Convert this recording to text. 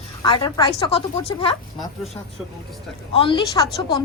আর এটার প্রাইসটা কত পড়ছে ভাইয়া? মাত্র 750 টাকা। অনলি 750।